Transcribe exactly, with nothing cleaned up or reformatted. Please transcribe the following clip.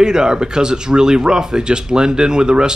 Radar because it's really rough. They just blend in with the rest.